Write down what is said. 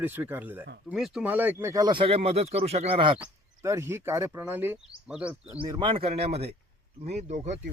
स्वीकारलेला आहे. तुम्हीच तुम्हाला एकमेकाला सगळे मदत करू शकणार आहात. तर ही कार्यप्रणाली मदत निर्माण करण्यामध्ये तुम्ही दोघं.